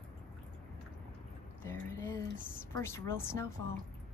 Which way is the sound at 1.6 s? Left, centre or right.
Centre.